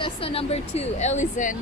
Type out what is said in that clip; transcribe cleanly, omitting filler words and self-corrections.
Sa number 2, Elizen.